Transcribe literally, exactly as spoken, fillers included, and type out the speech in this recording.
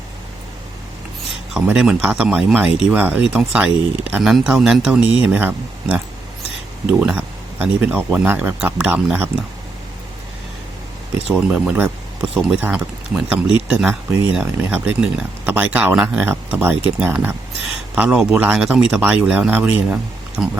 เขาไม่ได้เหมือนพระสมัยใหม่ที่ว่าเอ้ยต้องใส่อันนั้นเท่านั้นเท่านี้เห็นไหมครับนะ ดูนะครับ อันนี้เป็นออกวันนะแบบกลับดำนะครับนะ ไปโซนแบบเหมือนแบบผสมไปทางแบบเหมือนสำริดนะไม่มีนะเห็นไหมครับเลขหนึ่งนะตะไบเก่านะนะครับตะไบเก็บงานนะครับ พระโลโบราณก็ต้องมีตะไบอยู่แล้วนะพวกนี้นะ